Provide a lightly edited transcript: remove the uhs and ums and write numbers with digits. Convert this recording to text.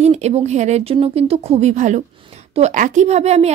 এবং হেয়ারের জন্য কিন্তু খুবই ভালো। তো একইভাবে আমি